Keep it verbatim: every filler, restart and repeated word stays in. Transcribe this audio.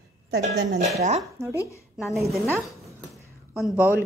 ತೆಗೆದ ನಂತರ ನೋಡಿ, ನಾನು ಇದನ್ನು ಒಂದು ಬೌಲ್.